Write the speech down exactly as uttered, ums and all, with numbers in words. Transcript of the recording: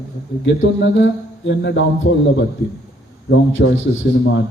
ಗೆತ್ತೊನ್ನಾಗ ಎನ್ನ downfall ಬತ್ತೀನಿ, wrong choices cinema.